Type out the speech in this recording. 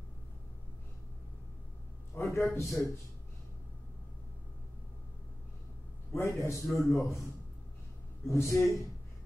100%. When there's no love, you will say.